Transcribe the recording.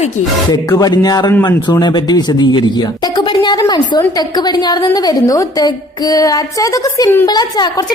തെക്ക് പടിഞ്ഞാറൻ മൺസൂണെ പറ്റി വിശദീകരിക്കുക. തെക്ക് പടിഞ്ഞാറ് മൺസൂൺ തെക്ക് പടിഞ്ഞാറ് നിന്ന് വരുന്നു. തെക്ക് അച്ഛാ, ഇതൊക്കെ സിമ്പിൾ അച്ഛാ, കുറച്ച്.